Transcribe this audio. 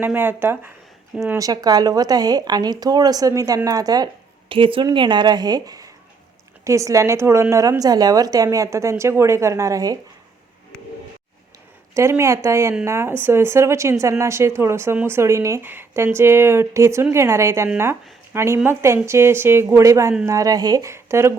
मी आता अशा कालवत आहे आणि थोडंसं मी त्यांना आता ठेचून घेणार आहे. ठेचल्याने थोडं नरम झाल्यावर त्या मी आता त्यांचे गोळे करणार आहे. तर मी आता यांना सर्व चिंचांना असे थोडंसं मुसळीने त्यांचे ठेचून घेणार आहे त्यांना आणि मग त्यांचे असे गोळे बांधणार आहे. तर.